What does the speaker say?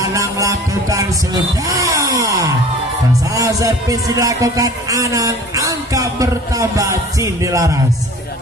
Anang lakukan sudah. Salah servis dilakukan Anang, angka bertambah Cindelaras.